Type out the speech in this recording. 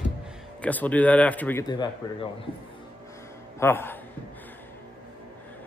Guess we'll do that after we get the evaporator going. Oh.